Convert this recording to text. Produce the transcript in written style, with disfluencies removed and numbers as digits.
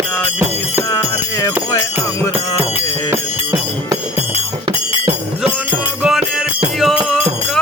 বিচারে হয় আমরা শুনি। জনগণের প্রিয়।